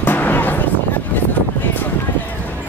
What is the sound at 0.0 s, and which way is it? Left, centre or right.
Music, left.